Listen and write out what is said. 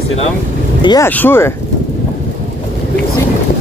Sit down? Yeah, sure.